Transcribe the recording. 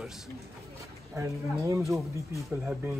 And names of the people have been.